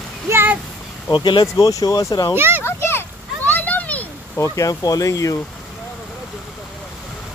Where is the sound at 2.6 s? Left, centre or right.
Left.